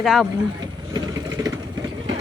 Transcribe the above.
Rabu.